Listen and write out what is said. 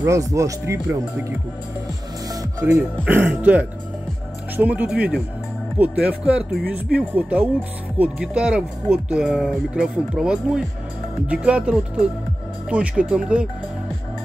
Раз, два, три, прям таких вот. Охренеть. Так, что мы тут видим? Вход TF-карту, USB, вход AUX, вход гитара, вход микрофон проводной, индикатор, вот эта точка там, да.